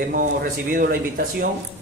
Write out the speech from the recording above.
Hemos recibido la invitación.